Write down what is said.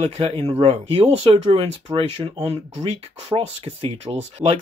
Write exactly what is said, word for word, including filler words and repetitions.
In Rome. He also drew inspiration on Greek cross cathedrals like